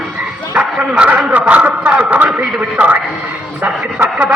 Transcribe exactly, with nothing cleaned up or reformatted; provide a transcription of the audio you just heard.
தக்கன் மகள் என்ற பாசத்தால் தவறு செய்து விட்டாய். இதற்கு தக்க.